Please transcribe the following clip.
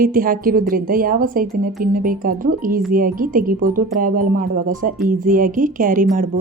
ಈ ರೀತಿ ಹಾಕಿರೋದ್ರಿಂದ ಯಾವ ಸೈಜಿನ ಪಿನ್ ಬೇಕಾದರೂ ಈಸಿಯಾಗಿ ತೆಗಿಬೋದು. ಟ್ರಾವೆಲ್ ಮಾಡುವಾಗ ಸಹ ಈಸಿಯಾಗಿ ಕ್ಯಾರಿ ಮಾಡ್ಬೋದು.